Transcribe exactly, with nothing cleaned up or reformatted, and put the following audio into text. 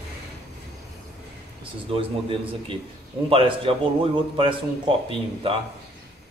Esses dois modelos aqui. Um parece diabolô e o outro parece um copinho, tá?